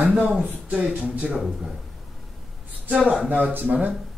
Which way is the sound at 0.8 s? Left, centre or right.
Centre.